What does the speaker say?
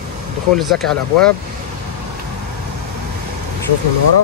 الدخول الذكي على الأبواب، نشوف من ورا.